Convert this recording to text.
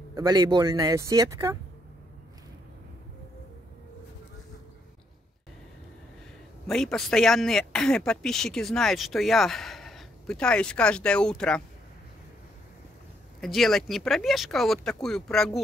Волейбольная сетка. Мои постоянные подписчики знают, что я пытаюсь каждое утро делать не пробежку, а вот такую прогулку.